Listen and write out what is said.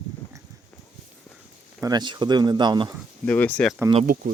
До речі, ходив недавно, дивився, як там на Букові.